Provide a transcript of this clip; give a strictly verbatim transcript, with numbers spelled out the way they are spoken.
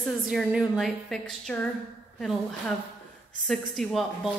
This is your new light fixture. It'll have sixty watt bulb.